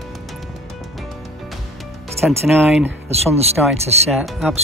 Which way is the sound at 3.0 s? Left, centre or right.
Right.